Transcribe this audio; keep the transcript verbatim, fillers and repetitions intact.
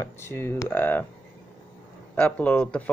To uh, upload the